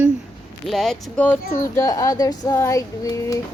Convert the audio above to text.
Let's go to the other side. We